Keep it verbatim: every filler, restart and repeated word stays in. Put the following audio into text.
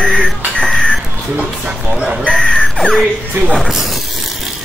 Three, two, it's not falling over. Three, two, one.